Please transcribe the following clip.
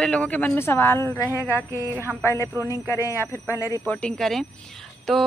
लोगों के मन में सवाल रहेगा कि हम पहले प्रूनिंग करें या फिर पहले रिपोर्टिंग करें। तो